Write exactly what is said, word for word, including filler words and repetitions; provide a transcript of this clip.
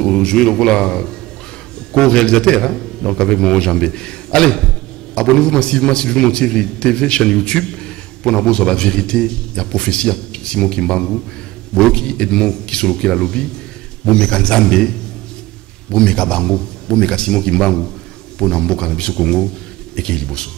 Jouer le rôle co-réalisateur, hein, donc avec mon Jambé. Allez, abonnez-vous massivement sur Motivi T V, chaîne YouTube, pour nous la vérité, la prophétie ya Simon Kimbangu. Boyoki Edmond Kisolokele alobi, bomeka Nzambe, bomeka bango, bomeka Simon Kimbangu, pour na mboka na biso Congo ekei liboso.